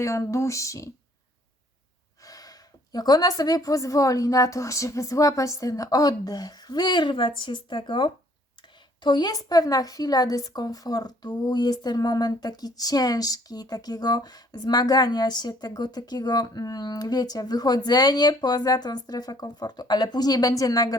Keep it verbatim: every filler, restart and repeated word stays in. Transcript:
Ją dusi. Jak ona sobie pozwoli na to, żeby złapać ten oddech, wyrwać się z tego, to jest pewna chwila dyskomfortu, jest ten moment taki ciężki, takiego zmagania się, tego takiego, mm, wiecie, wychodzenie poza tą strefę komfortu, ale później będzie nagroda.